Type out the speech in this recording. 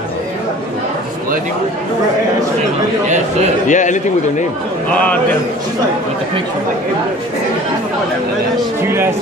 Yeah, sure. Yeah, anything with your name. Ah, damn. With the picture. Cute ass.